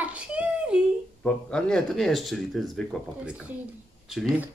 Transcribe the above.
Chili. Ale nie, to nie jest chili, to jest zwykła papryka. Chili?